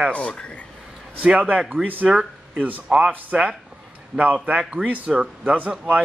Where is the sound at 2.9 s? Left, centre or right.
Right.